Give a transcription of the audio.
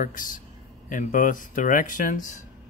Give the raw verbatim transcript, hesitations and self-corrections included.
Works in both directions.